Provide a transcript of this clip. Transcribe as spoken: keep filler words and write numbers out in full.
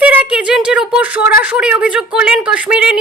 এক এজেন্টের উপর সরাসরি অভিযোগ করলেন কাশ্মীরের।